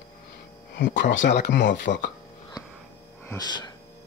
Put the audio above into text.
I'm cross out like a motherfucker. Let's see.